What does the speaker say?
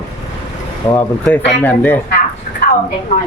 เพราะว่าเพิ่นเคยฝันแม่นเด้ เข้าเด็กน้อย